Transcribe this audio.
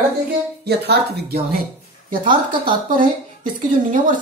गणित एक यथार्थ विज्ञान है। यथार्थ का तात्पर्य है इसके जो नियम और